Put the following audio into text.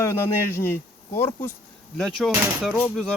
На нижній корпус. Для чого я це роблю?